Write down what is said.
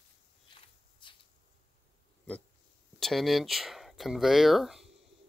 The 10-inch conveyor.